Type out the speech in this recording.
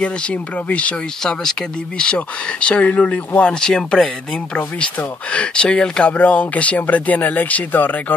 Quieres improviso y sabes que diviso. Soy Luli Juan, siempre de improviso. Soy el cabrón que siempre tiene el éxito.